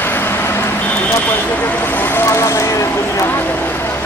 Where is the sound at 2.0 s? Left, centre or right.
Left.